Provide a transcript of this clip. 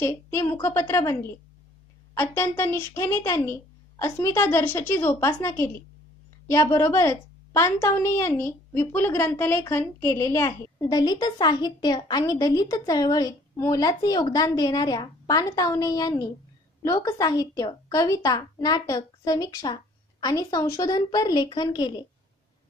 ते मुखपत्र बनले. अत्यंत निष्ठेने त्यांनी अस्मितादर्शची जोपासना केली. याबरोबरच पानतावणे यांनी विपुल ग्रंथलेखन केलेले आहे. दलित साहित्य आणि दलित चळवळीत मोलाचे योगदान देणाऱ्या पानतावणे यांनी लोकसाहित्य, कविता, नाटक, समीक्षा आणि संशोधनपर लेखन केले.